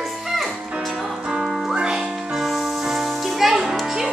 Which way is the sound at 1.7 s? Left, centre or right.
Right.